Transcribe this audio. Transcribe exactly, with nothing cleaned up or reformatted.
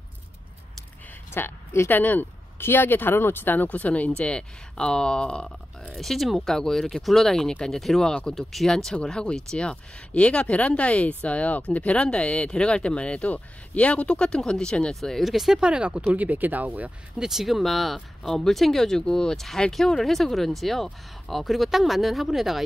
자, 일단은 귀하게 다뤄놓지도 않고서는 이제 어 시집 못 가고 이렇게 굴러다니니까 이제 데려와 갖고 또 귀한 척을 하고 있지요. 얘가 베란다에 있어요. 근데 베란다에 데려갈 때만 해도 얘하고 똑같은 컨디션이었어요. 이렇게 새파래 갖고 돌기 몇 개 나오고요. 근데 지금 막 어, 물 챙겨주고 잘 케어를 해서 그런지요. 어, 그리고 딱 맞는 화분에다가.